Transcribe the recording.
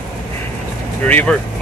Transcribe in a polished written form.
River.